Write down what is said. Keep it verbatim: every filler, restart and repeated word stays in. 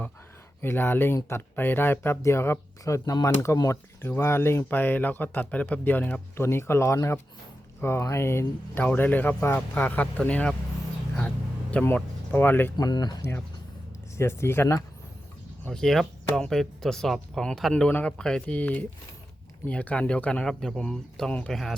เวลาเร่งตัดไปได้แป๊บเดียวครับก็น้ำมันก็หมด หรือว่าเร่งไปแล้วก็ตัดไปได้แป๊บเดียวนะครับ ตัวนี้ก็ร้อนนะครับ ก็ให้เดาได้เลยครับว่าผ้าคลัตช์ตัวนี้นะครับ อาจจะหมดเพราะว่าเหล็กมันเนี่ยครับ เสียดสีกันนะ โอเคครับ ลองไปตรวจสอบของท่านดูนะครับ ใครที่ มีอาการเดียวกันนะครับ เดี๋ยวผมต้องไปหา